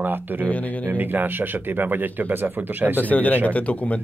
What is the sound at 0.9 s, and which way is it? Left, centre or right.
Speech, right.